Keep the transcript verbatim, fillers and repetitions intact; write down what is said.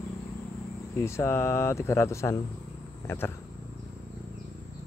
Bisa tiga ratusan meter.